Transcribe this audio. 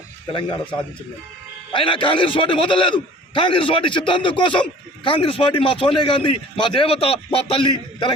తెలంగాణ సాధించింది. అయినా కాంగ్రెస్ పార్టీ వదలలేదు. కాంగ్రెస్ పార్టీ సిద్ధాంతం కోసం, కాంగ్రెస్ పార్టీ మా సోనియా గాంధీ, మా దేవత, మా తల్లి. తెలంగాణ.